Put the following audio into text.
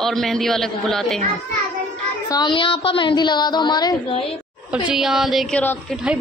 और मेहंदी वाले को बुलाते हैं। सामिया आपा मेहंदी लगा दो हमारे। और जी यहाँ देखिए रात के 2:30।